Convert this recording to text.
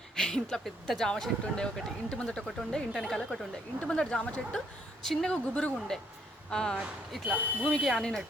ఇంట్లో పెద్ద జామ చెట్టు ఉండే ఒకటి, ఇంటి ముందట ఒకటి ఉండే, ఇంటి వెనకాల ఒకటి ఉండే. ఇంటి ముందట జామ చెట్టు చిన్నగా గుబురుగా ఉండే, ఇట్లా భూమికి ఆనినట్టు.